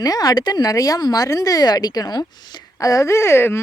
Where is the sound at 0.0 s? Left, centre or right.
Left.